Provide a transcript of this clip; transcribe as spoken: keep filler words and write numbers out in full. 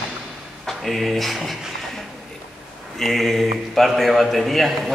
Eh, eh, parte de batería.